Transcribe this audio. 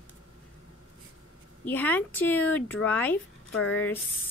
You had to dry first.